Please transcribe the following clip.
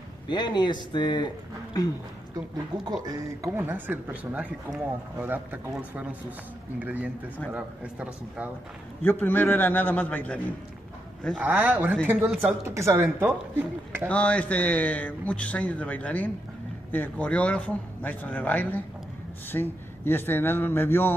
Bien, y Don Cuco, ¿cómo nace el personaje? ¿Cómo lo adapta? ¿Cómo fueron sus ingredientes para este resultado? Yo primero era nada más bailarín. ¿Ves? Ah, ahora entiendo el salto que se aventó. No, muchos años de bailarín, de coreógrafo, maestro de baile, sí. Y nada más me vio.